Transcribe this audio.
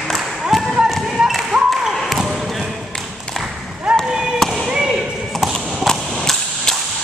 Everybody pick up the pole. Ready, beat.